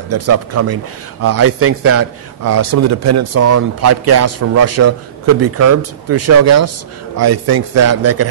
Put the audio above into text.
That's upcoming. I think that some of the dependence on pipe gas from Russia could be curbed through shale gas. I think that that could